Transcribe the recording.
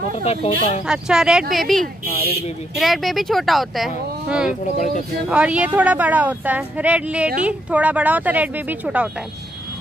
छोटा टाइप का होता है। अच्छा, रेड बेबी। हाँ, red baby. Red baby छोटा होता है। थोड़ा बड़े टाइप। और ये थोड़ा बड़ा होता है। रेड लेडी थोड़ा बड़ा होता है, रेड बेबी छोटा होता है।